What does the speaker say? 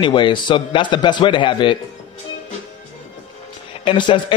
Anyways, so that's the best way to have it. And it says,